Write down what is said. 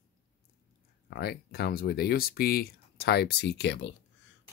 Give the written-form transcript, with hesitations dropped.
All right, comes with a USB Type-C cable.